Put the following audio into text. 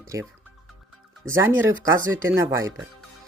Заміри вказуйте на Viber.